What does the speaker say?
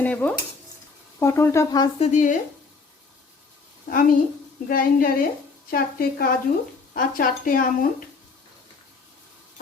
নেব। পটলটা ভাজতে দিয়ে আমি গ্রাইন্ডারে 4টে কাজু আর 4টে আমন্ড।